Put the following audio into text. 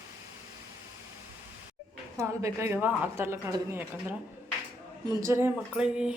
ಹಾಲು ಬೇಕಾಗ್ಯಾವ, ಹಾಲು ತರ್ಲಕ್ಕೆ ನಡೆದೀನಿ. ಯಾಕಂದ್ರೆ ಮುಂಜಾನೆ ಮಕ್ಕಳಿಗೆ.